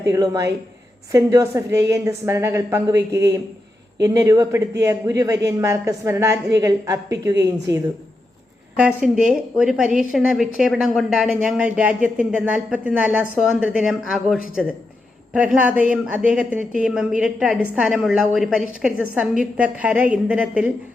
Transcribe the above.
വിദ്യാർത്ഥികളുമായി സെന്റ് ജോസഫിലെ എന്റെ സ്മരണകൾ പങ്കുവയ്ക്കുകയും എന്നെ രൂപപ്പെടുത്തിയ ഗുരുവര്യന്മാർക്ക് സ്മരണാഞ്ജലികൾ അർപ്പിക്കുകയും ചെയ്തു. ആകാശിന്റെ ഒരു പരീക്ഷണ വിക്ഷേപണം കൊണ്ടാണ് ഞങ്ങൾ രാജ്യത്തിന്റെ 44-ാം സ്വാതന്ത്ര്യദിനം ആഘോഷിച്ചത്. പ്രഹ്ലാദയും അദ്ദേഹത്തിന്റെ ടീമും ഇരട്ട അടിസ്ഥാനമുള്ള ഒരു പരിഷ്കരിച്ച സംയുക്ത ഖര ഇന്ധനത്തിൽ.